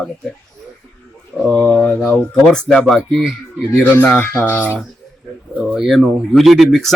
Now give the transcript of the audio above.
ಆಗುತ್ತೆ. ನಾವು cover slab ಹಾಕಿ ಈ ನೀರನ್ನು ಏನು UGD mix.